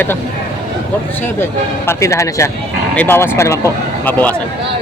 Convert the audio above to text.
Ito. 47. Partidahan na siya. May bawas pa naman po. Mabawasan.